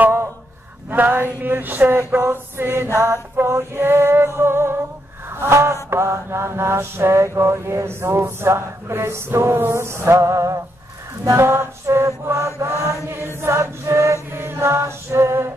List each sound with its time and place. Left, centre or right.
0.0 s a sound: right
0.8 s mantra: right
13.1 s mantra: right